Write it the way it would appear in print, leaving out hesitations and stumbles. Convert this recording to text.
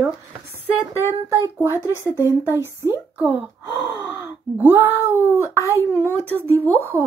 74 y 75. ¡Guau! Hay muchos dibujos.